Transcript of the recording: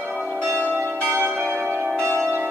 (no speech)